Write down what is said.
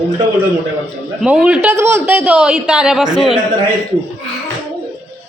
उलट बोलतो मोठ्या माणसांना. मग उलटच बोलतोय तो इथं आल्यापासून. आणि तर आहेस तू.